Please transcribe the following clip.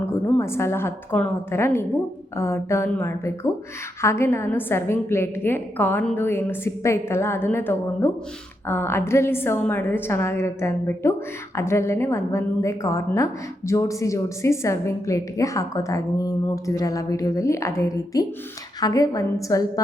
ಮಸಾಲ ಹತ್ಕೊಳೋ ಥರ ನೀವು ಟರ್ನ್ ಮಾಡಬೇಕು. ಹಾಗೆ ನಾನು ಸರ್ವಿಂಗ್ ಪ್ಲೇಟ್ಗೆ ಕಾರ್ನ್ದು ಏನು ಸಿಪ್ಪೆ ಇತ್ತಲ್ಲ, ಅದನ್ನೇ ತೊಗೊಂಡು ಅದರಲ್ಲಿ ಸರ್ವ್ ಮಾಡಿದ್ರೆ ಚೆನ್ನಾಗಿರುತ್ತೆ ಅಂದ್ಬಿಟ್ಟು ಅದರಲ್ಲೇ ಒಂದೊಂದೇ ಕಾರ್ನ ಜೋಡಿಸಿ ಜೋಡಿಸಿ ಸರ್ವಿಂಗ್ ಪ್ಲೇಟ್ಗೆ ಹಾಕೋತಾ ಇದ್ದೀನಿ. ನೋಡ್ತಿದ್ರಲ್ಲ ವೀಡಿಯೋದಲ್ಲಿ, ಅದೇ ರೀತಿ. ಹಾಗೆ ಒಂದು ಸ್ವಲ್ಪ.